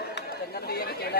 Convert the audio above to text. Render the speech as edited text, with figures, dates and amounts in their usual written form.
चंदन भैया के चेला।